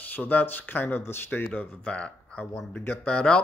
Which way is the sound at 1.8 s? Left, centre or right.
Left.